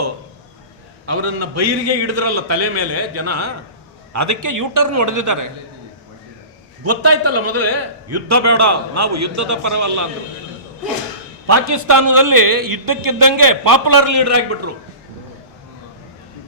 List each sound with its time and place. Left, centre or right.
1.0 s a man's voice: right
6.8 s a man's voice: right
11.4 s a man's voice: right